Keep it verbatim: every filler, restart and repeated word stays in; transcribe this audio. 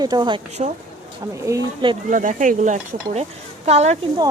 এটাও একশো। আমি এই প্লেটগুলো দেখাই, এগুলো একশো করে। কালার কিন্তু।